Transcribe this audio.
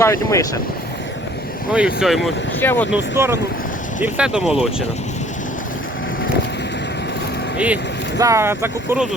Кажуть, миша. Ну і все, йому ще в одну сторону, і все домолочено. І за кукурудзу.